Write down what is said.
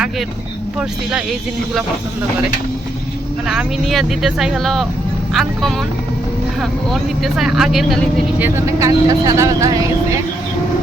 আগের পড়ছিল এই জিনিসগুলো পছন্দ করে। মানে আমি নিয়ে দিতে চাই হলো আনকমন, ও নিতে চায় আগের কালের জিনিস, এই জন্য কানটা সাদা ব্যথা হয়ে গেছে।